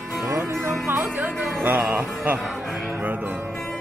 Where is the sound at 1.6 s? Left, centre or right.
Right.